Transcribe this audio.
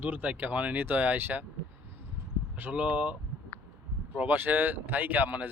দূর থেকে পানি নিতে হয় আইসা। আসলে প্রবাসে থাইকা মানে।